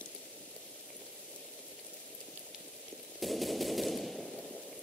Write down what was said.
(no speech)